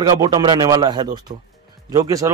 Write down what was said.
का बॉटम रहने वाला है दोस्तों, जो कि।